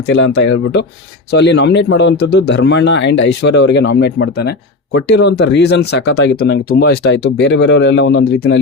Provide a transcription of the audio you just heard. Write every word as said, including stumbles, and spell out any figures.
ಅಂತ ಹೇಳ್ಬಿಟ್ಟು. ಸೊ ಅಲ್ಲಿ ನಾಮಿನೇಟ್ ಮಾಡುವಂಥದ್ದು ಧರ್ಮಣ್ಣ ಆ್ಯಂಡ್ ಐಶ್ವರ್ಯ ಅವರಿಗೆ ನಾಮಿನೇಟ್ ಮಾಡ್ತಾನೆ. ಕೊಟ್ಟಿರುವಂಥ ರೀಸನ್ ಸಖತ್ತಾಗಿತ್ತು, ನಂಗೆ ತುಂಬ ಇಷ್ಟ ಆಯಿತು. ಬೇರೆ ಬೇರೆಯವರೆಲ್ಲ ಒಂದೊಂದು ರೀತಿಯಲ್ಲಿ.